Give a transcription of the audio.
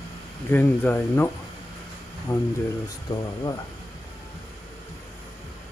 現在のアンジェロストアは。